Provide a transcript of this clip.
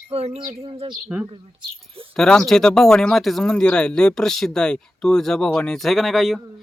हो, निवड घेऊन जाऊ की. हं? तर आमच्या इथं भवानी मातेचं मंदिर आहे, लय प्रसिद्ध आहे तुळजा भवानीचं आहे का नाही काय?